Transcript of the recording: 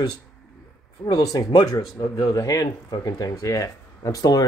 What are those things? Mudras, the hand fucking things. Yeah, I'm still learning.